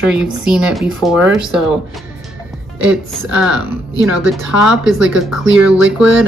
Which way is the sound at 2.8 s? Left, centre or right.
Centre.